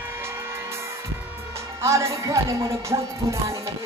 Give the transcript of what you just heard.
All of the girl them with a good good on them.